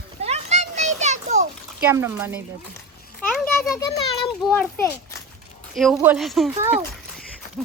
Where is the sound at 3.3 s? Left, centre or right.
Centre.